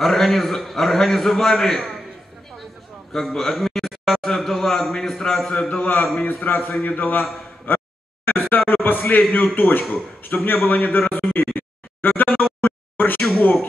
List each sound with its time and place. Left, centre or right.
0.0 s a man's voice: centre
3.3 s a man's voice: centre
5.5 s a man's voice: centre
5.8 s a man's voice: left
7.7 s a sound: left
8.3 s a man's voice: left
11.5 s music: left
13.4 s a man's voice: left